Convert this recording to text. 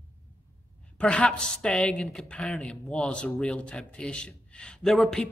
Perhaps staying in Capernaum was a real temptation. There were people